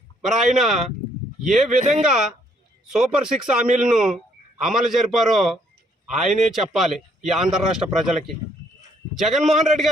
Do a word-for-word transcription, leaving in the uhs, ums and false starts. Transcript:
మరి ఆయన ఏ విధంగా సూపర్ సిక్స్ హామీలను అమలు జరిపారో ఆయనే చెప్పాలి ఈ ఆంధ్ర రాష్ట్ర ప్రజలకి. జగన్మోహన్ రెడ్డి గారు.